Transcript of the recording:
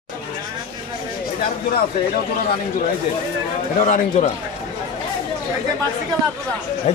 এই যে আরেক জোড়া আছে, এটাও জোড়া রানিং জোড়া, এই যে এটাও রানিং জোড়া। এই।